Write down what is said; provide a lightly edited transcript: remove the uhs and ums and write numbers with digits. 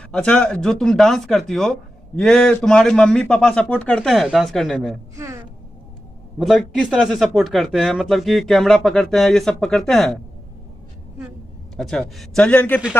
अच्छा, जो तुम डांस करती हो ये तुम्हारे mummy papa support करते हैं डांस करने में? हाँ। मतलब किस तरह से सपोर्ट करते हैं? मतलब कि कैमरा पकड़ते हैं, ये सब पकड़ते हैं? हाँ। अच्छा, चलिए इनके पिता।